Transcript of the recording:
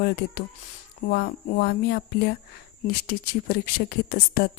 बळ देतो. वामी आपल्या निष्ठेची परीक्षा घेत असतात.